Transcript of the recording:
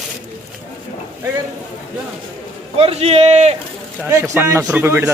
450 रुपये बीट.